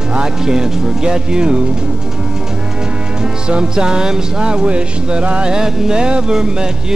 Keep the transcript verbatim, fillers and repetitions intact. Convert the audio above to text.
I can't forget you. Sometimes I wish that I had never met you.